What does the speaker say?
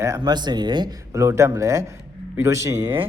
အမှတ်စဉ်တွေဘယ်လိုတက်မလဲပြီးလို့ရှိရင်။